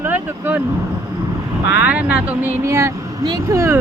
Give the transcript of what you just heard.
เลยทุกคน ป่านั่นนะตรงนี้เนี่ยนี่คือ